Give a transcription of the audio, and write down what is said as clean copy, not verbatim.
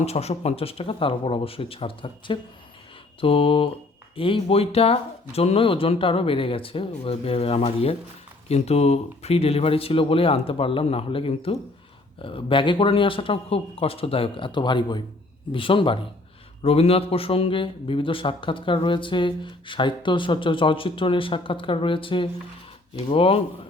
650 টাকা, তার উপর অবশ্যই ছাড় থাকছে। তো এই বইটা জন্যই ওজনটা আরও বেড়ে গেছে আমার ইয়ে, কিন্তু ফ্রি ডেলিভারি ছিল বলেই আনতে পারলাম, না হলে কিন্তু ব্যাগে করে নিয়ে আসাটাও খুব কষ্টদায়ক, এত ভারী বই, ভীষণ ভারী। রবীন্দ্রনাথ প্রসঙ্গে বিবিধ সাক্ষাৎকার রয়েছে, সাহিত্য চলচ্চিত্র নিয়ে সাক্ষাৎকার রয়েছে এবং।